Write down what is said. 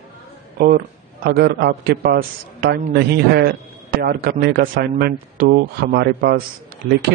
और अगर आपके पास टाइम नहीं है तैयार करने का असाइनमेंट तो हमारे पास लिखित।